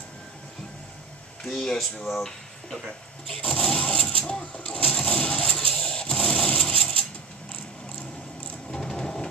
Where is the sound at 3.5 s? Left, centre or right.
Centre.